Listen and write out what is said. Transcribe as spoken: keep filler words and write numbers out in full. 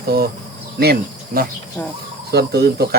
ตัวเน้นเนาะ ค่ะ ส่วนตัวอื่นตัว